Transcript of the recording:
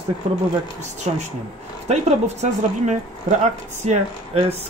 Z tych probówek wstrząśniemy. W tej probówce zrobimy reakcję z